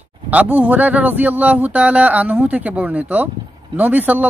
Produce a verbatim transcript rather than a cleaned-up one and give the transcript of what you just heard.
আবু হুরায়রা রাদিয়াল্লাহু তাআলা আনহু থেকে বর্ণিত, নবী সাল্লাল্লাহু।